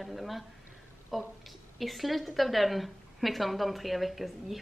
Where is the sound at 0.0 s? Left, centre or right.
Centre.